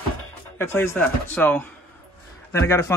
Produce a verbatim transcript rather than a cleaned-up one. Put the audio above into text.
It plays that. So then I got a fun.